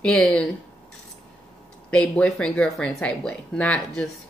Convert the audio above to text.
In a boyfriend, girlfriend type way, not just